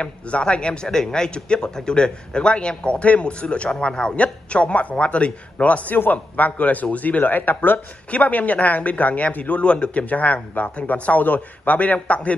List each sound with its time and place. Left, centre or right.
0.0 s a man's voice: left